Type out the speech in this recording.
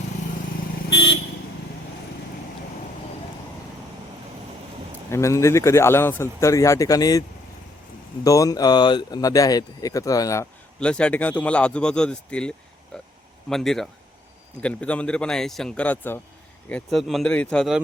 आणि मंदिर कधी आलं नसेल तर ह्या ठिकाणी दोन नद्या आहेत एकत्र आलेल्या. प्लस या ठिकाणी तुम्हाला आजूबाजूला दिसतील मंदिरं. गणपतीचं मंदिर पण आहे, शंकराचं याचं मंदिर इथं तर.